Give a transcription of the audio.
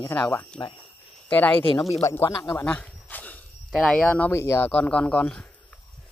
Như thế nào các bạn? Đấy. Cây đây thì nó bị bệnh quá nặng các bạn ha. Cái này nó bị con.